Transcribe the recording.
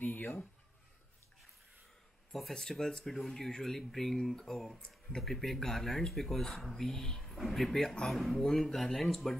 Year. For festivals, we don't usually bring the prepared garlands because we prepare our own garlands, but